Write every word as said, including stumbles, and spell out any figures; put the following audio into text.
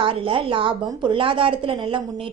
ஆறுல லாபம், பொருளாதாரத்துல நல்ல முன்னேற்றம்.